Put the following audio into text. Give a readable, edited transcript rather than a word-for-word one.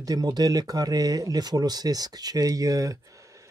De modele care le folosesc cei